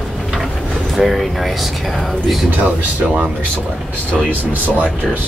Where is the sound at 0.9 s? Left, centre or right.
Centre.